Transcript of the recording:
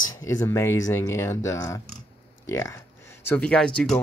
Is amazing, and yeah. So if you guys do go